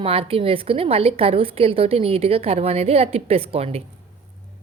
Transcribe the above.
Marking వేసుకుని మళ్ళీ కరువు స్కేల్ తోటి నీట్గా కరువు అనేది ఇలా తిప్పేసుకోండి.